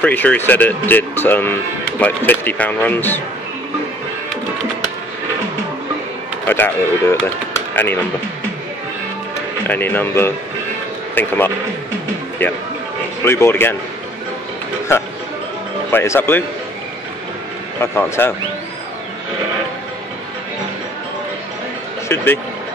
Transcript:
Pretty sure he said it did like £50 runs. I doubt it will do it though. Any number. Any number. I think I'm up. Yeah. Blue board again. Huh. Wait, is that blue? I can't tell. Should be.